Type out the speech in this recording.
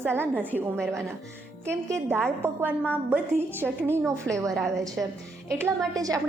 મસાલા નથી ઉમેરવાના, કેમ કે દાળ પકવાનમાં બધી ચટણીનો ફ્લેવર આવે છે, એટલા માટે જ આપણે.